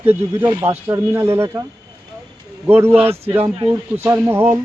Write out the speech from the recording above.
জুগিরোড bus terminal এলাকা, গরুয়া, শ্রীরামপুর, কুসারমহল।